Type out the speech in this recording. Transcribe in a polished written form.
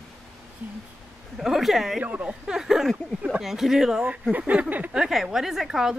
Okay. Yodel. Yankee Doodle. Okay, what is it called?